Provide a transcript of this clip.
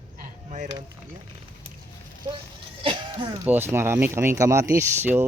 Mayroon. Yeah. Tapos marami kaming kamatis. Yo.